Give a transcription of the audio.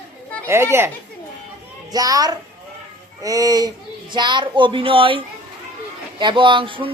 এই যে যার অভিনয় এবং সুন্দর।